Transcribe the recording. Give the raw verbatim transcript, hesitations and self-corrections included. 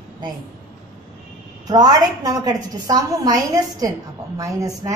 Nine. Product நமக்கு கிடைச்சிட்டு some minus ten, அப்போ மைனஸ்.